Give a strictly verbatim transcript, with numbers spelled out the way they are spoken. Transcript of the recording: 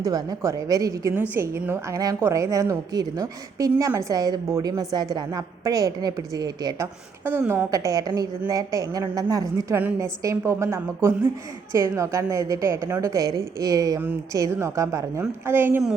ഇത് വന്ന് കുറേ പേര് ഇരിക്കുന്നു, ചെയ്യുന്നു. അങ്ങനെ ഞാൻ കുറേ നേരം നോക്കിയിരുന്നു. പിന്നെ മനസ്സിലായത് ബോഡി മസാജറാണ്. അപ്പോഴേ ഏട്ടനെ പിടിച്ച് കയറ്റി കേട്ടോ. ഒന്ന് നോക്കട്ടെ, ഏട്ടൻ ഇരുന്നേട്ടെ എങ്ങനെ ഉണ്ടെന്ന് അറിഞ്ഞിട്ട് വേണം നെക്സ്റ്റ് ടൈം പോകുമ്പോൾ നമുക്കൊന്ന് ചെയ്ത് നോക്കാമെന്ന് കരുതിയിട്ട് ഏട്ടനോട് കയറി ചെയ്ത് നോക്കാൻ പറഞ്ഞു. അത് കഴിഞ്ഞ്.